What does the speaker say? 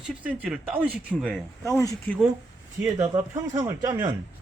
10cm를 다운시킨 거예요. 다운시키고 뒤에다가 평상을 짜면.